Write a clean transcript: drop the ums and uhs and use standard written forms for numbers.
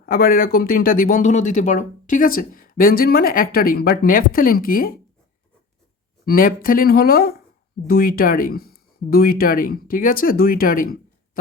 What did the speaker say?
আবার এরকম তিনটা দ্বিবন্ধনও দিতে পারো, ঠিক আছে। বেনজিন মানে একটা ring, but naphthalene কি? ন্যাপথেলিন হলো দুইটা রিং, দুইটা রিং, ঠিক আছে, দুইটা রিং।